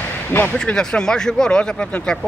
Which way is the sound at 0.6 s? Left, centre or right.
Centre.